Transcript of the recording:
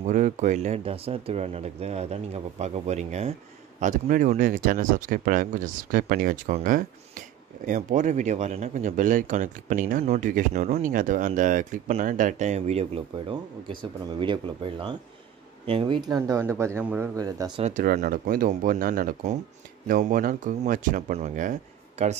முருகர் கோயிலில் தசரா திருவிழா நடக்குது. அதான் நீங்கள் இப்போ பார்க்க போகிறீங்க. அதுக்கு முன்னாடி ஒன்று எங்கள் சேனல் சப்ஸ்கிரைப் பண்ணாங்க, கொஞ்சம் சப்ஸ்கிரைப் பண்ணி வச்சுக்கோங்க. என் போடுற வீடியோ வரலன்னா கொஞ்சம் பெல் ஐக்கானை கிளிக் பண்ணிங்கன்னா நோட்டிஃபிகேஷன் வரும். நீங்கள் அதை அந்த கிளிக் பண்ணாலும் டேரெக்டாக என் வீடியோக்குள்ளே போய்டும். ஓகே, ஸோ இப்போ நம்ம வீடியோக்குள்ளே போயிடலாம். எங்கள் வீட்டில் வந்து பார்த்திங்கன்னா முருகர் கோயிலில் தசரா திருவிழா நடக்கும். இது 9 நாள் நடக்கும். இந்த 9 நாள் குங்குமார்ச்சனை பண்ணுவாங்க. கடைசி.